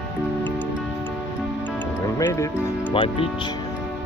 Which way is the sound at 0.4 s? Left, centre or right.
Centre.